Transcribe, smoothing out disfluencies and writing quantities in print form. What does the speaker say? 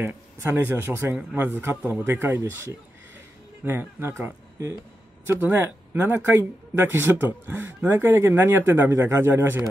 3連戦の初戦、まず勝ったのもでかいですし、ね、なんか、ちょっとね、7回だけちょっと、7回だけ何やってんだみたいな感じありましたけど。